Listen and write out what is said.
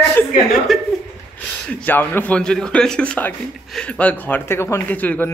কেন? শাওনের ফোন চুরি করেছে সাকিব, বা ঘর থেকে ফোন কে চুরি করে।